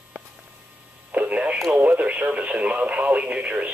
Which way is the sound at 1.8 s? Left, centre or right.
Right.